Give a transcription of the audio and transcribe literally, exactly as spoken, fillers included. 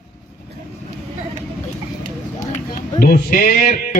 दो शेर।